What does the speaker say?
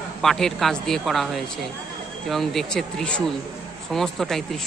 পাটের কাজ দিয়ে করা হয়েছে। এবং দেখছে ত্রিশূল, সমস্তটাই ত্রিশূল।